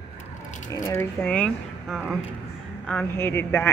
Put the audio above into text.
And everything. I'm headed back.